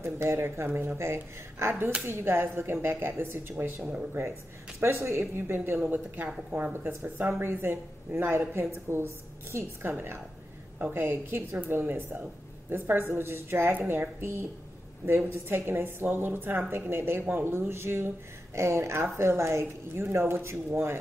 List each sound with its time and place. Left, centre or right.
0.0 s a woman's voice: right
3.8 s speech: right
4.7 s a woman's voice: right
15.0 s a woman's voice: right